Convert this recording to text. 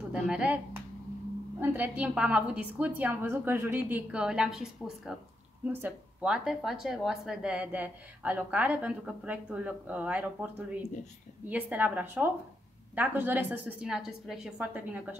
UDMR. Între timp am avut discuții, am văzut că juridic le-am și spus că nu se poate face o astfel de alocare, pentru că proiectul aeroportului este la Brașov. Dacă își doresc să susțină acest proiect și e foarte bine că